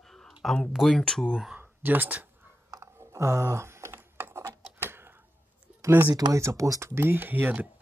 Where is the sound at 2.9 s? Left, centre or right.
Right.